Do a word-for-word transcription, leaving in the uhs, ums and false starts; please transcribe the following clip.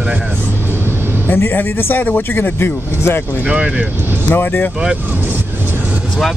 That I have. And you, have you decided what you're gonna do exactly? No idea. No idea? But it's what.